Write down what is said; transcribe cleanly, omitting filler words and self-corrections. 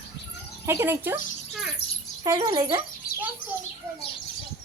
है का नाही चू? काय झालंय ग?